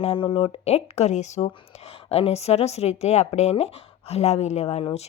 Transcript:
ચણાનો લોટ એડ કરીશું અને સરસ રીતે આપણે એને હલાવી લેવાનું છે.